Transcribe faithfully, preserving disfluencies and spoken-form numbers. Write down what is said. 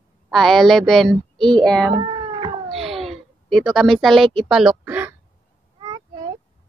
Ah, eleven A M. Dito kami sa Lake Ipalok.